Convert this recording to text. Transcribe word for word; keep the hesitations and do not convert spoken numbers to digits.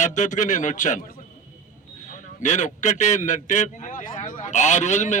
పద్ధతిగా నేను వచ్చాను. నేను ఒక్కటే ఏంటంటే, ఆ రోజు మేము.